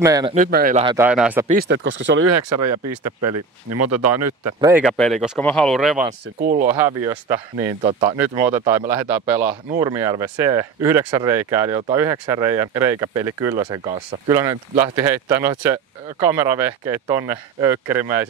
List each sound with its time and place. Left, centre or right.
0.0 s speech: centre
0.9 s speech: centre
1.5 s speech: right
4.6 s speech: centre